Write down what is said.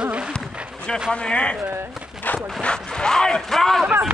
Dobře, Fanny! Daj, daj!